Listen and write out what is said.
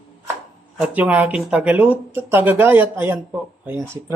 At yung aking tagagayat, ayan po. Ayan si